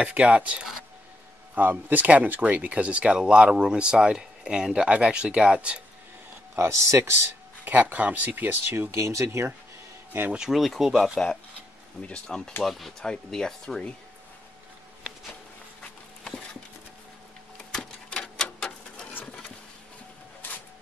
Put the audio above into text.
I've got this cabinet's great because it's got a lot of room inside, and I've actually got 6 Capcom CPS2 games in here. And what's really cool about that, let me just unplug the F3.